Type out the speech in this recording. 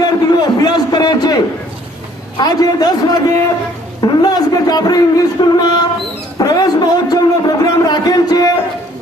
વિદ્યાર્થીઓ અભ્યાસ કરે છે. આજે 10 વાગે મુલ્લા અસગર જાફરી ઇંગ્લિશ સ્કૂલમાં પ્રવેશ મહોત્સવનો પ્રોગ્રામ રાખેલ છે.